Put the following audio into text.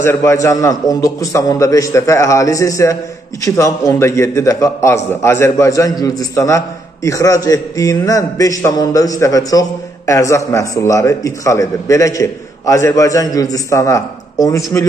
Azərbaycandan 19,5 dəfə, əhalisi isə 2,7 dəfə azdır. Azərbaycan Gürcüstana ixrac etdiyindən 5,3 dəfə çox ərzaq məhsulları idxal edir. Belə ki, Azərbaycan Gürcüstana 13 milyon.